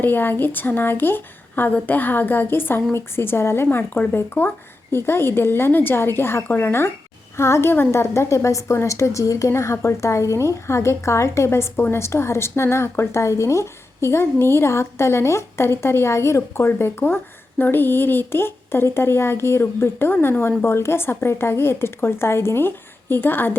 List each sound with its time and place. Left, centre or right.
0.0 s a woman's voice: left